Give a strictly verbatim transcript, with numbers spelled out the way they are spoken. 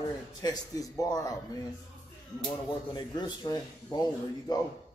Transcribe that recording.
And test this bar out, man. You wanna work on that grip strength, boom, here you go.